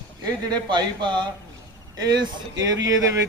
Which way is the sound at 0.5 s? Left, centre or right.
Right.